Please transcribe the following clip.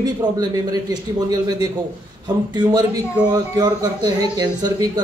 भी प्रॉब्लम है, मेरे टेस्टिमोनियल में देखो, हम ट्यूमर भी क्योर करते हैं, कैंसर भी।